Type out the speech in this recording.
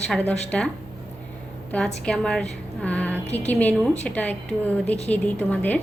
10:30। তো আজকে আমার কি কি মেনু সেটা একটু দেখিয়ে দিই তোমাদের।